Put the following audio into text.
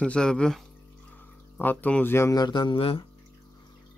Sebebi attığımız yemlerden ve